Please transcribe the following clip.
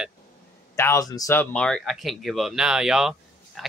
1,000 sub mark. I can't give up now, y'all. I